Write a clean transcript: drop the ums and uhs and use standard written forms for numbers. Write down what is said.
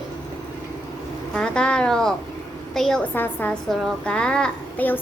ဒါကတော့တရုတ်အစားအစာဆိုတော့ကတရုတ်။